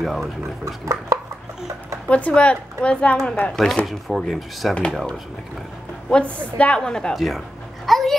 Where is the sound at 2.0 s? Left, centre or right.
Left; by 4.7 s centre.